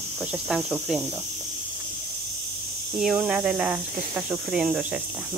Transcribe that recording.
Pues están sufriendo. Y una de las que está sufriendo es esta.